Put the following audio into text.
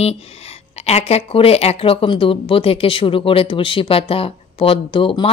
এক এক করে একরকম দুব্ব থেকে শুরু করে তুলসী পাতা, পদ্ম, মা।